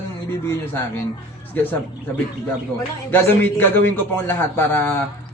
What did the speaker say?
Ibibigay niyo sa akin, sabi ko, gagawin ko po ang lahat para.